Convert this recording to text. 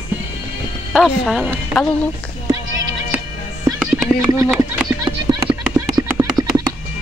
Ela fala. A Luluca. Ei, Lulu.